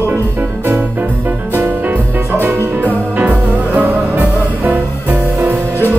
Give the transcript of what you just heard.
Formidable. Je me